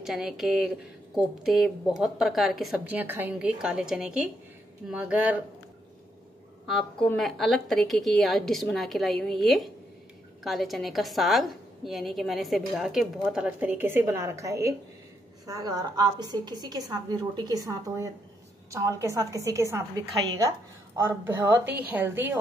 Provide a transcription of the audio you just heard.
चने के कोफ्ते, बहुत प्रकार की सब्जियां खाएंगे काले चने की, मगर आपको मैं अलग तरीके की आज डिश बना के लाई हूँ। ये काले चने का साग, यानी कि मैंने इसे भिगा के बहुत अलग तरीके से बना रखा है ये साग। और आप इसे किसी के साथ भी, रोटी के साथ हो या चावल के साथ, किसी के साथ भी खाइएगा और बहुत ही हेल्दी।